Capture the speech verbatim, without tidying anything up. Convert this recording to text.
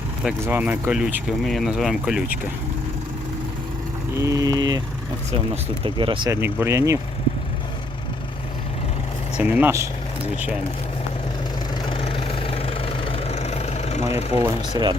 Так звана колючка, ми її називаємо колючка. І оце у нас тут такий розсадник бур'янів. Це не наш, звичайно. Моє поле ось рядом.